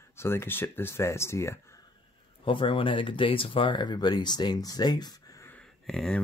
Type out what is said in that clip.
so they can ship this fast to you. Hope everyone had a good day so far. Everybody's staying safe. And